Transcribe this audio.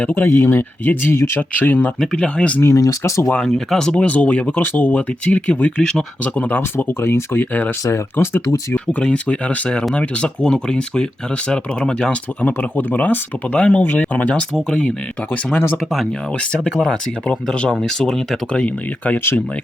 України є діюча, чинна, не підлягає зміненню, скасуванню, яка зобов'язовує використовувати тільки виключно законодавство Української РСР, Конституцію Української РСР, навіть закон Української РСР про громадянство. А ми переходимо раз, попадаємо вже в громадянство України. Так, ось у мене запитання. Ось ця декларація про державний суверенітет України, яка є чинна,